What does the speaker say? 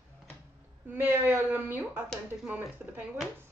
Mario Lemieux, Authentic Moments for the Penguins.